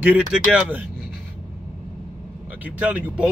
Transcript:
Get it together. I keep telling you, both.